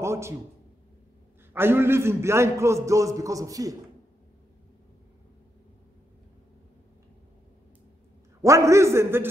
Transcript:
About you? Are you living behind closed doors because of fear? One reason the